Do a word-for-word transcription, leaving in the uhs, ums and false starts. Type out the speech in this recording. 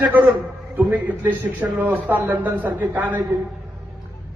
करून तुम्ही इथली शिक्षण व्यवस्था लंडन सारखी का नाही केली?